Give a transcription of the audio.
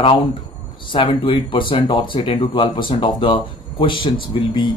Around 7 to 8% or say 10 to 12% of the questions will be